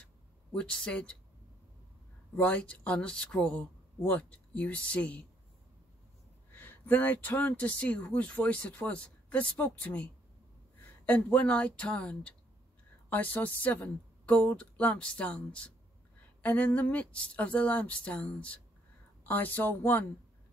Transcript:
which said, "Write on a scroll what you see." Then I turned to see whose voice it was that spoke to me. And when I turned, I saw 7 gold lampstands, and in the midst of the lampstands I saw one